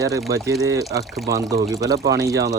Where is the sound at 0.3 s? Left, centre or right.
Centre.